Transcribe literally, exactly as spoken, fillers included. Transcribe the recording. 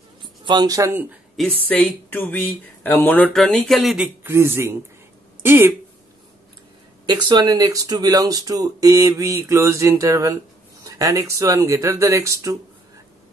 Function is said to be uh, monotonically decreasing if x one and x two belongs to A B closed interval and x one greater than x two.